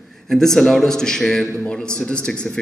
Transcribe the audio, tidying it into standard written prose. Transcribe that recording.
And this allowed us to share the model statistics.